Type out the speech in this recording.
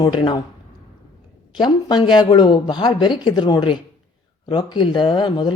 ನೋಡ್ರಿ ನಾವು. ಕೆಂಪು ಮಂಗ್ಯಾಗಳು ಭಾಳ ಬೆರಕಿದ್ರು ನೋಡ್ರಿ. ರೊಕ್ಕ ಇಲ್ದ ಮೊದಲು.